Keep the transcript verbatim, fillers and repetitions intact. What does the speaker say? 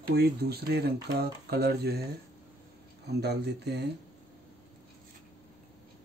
कोई दूसरे रंग का कलर जो है हम डाल देते हैं।